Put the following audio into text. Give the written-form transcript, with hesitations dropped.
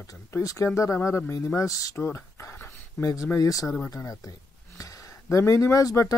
तो इसके अंदर हमारा minimise, store, maximize, ये सारे बटन आते हैं। The minimise button.